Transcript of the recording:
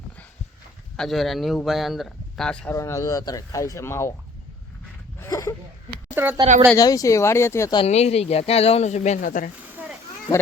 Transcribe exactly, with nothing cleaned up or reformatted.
આ જો રહ્યા નીવુભાઈ અંદર કાસ હારવાના, જો અત્યારે ખાય છે માવો. મિત્રો, અત્યારે આપણે જાવી છીએ વાડિયાથી, અત્યારે નીકળી ગયા. ક્યાં જવાનું છે બેન અત્યારે? ઘરે.